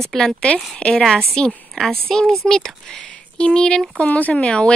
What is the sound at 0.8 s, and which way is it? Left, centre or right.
Speech, left.